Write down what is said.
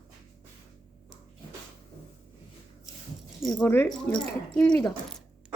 이거를 이렇게 낍니다.